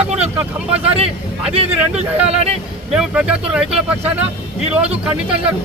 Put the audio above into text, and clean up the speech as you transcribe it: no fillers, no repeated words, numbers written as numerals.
Compulsory అది ఇది రెండు చేయాలని మేము పెద్ద ఎత్తున రైతుల పక్షాన ఈ రోజు ఖండించడం జరుగుతుంది.